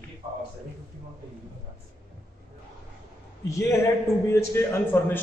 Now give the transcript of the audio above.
ये है 2 BHK unfurnished.